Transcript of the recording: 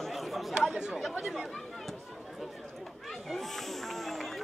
Il n'y a pas de mur.